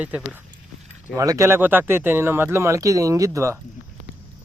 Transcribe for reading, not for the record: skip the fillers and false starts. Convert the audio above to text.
ಐತೆ ಬಿಡು. ಮೊಳಕೆಲ್ಲ ಗೊತ್ತಾಗ್ತೈತೆ. ನಿನ್ನ ಮೊದಲು ಮೊಳಕೆ ಹಿಂಗಿದ್ವಾ?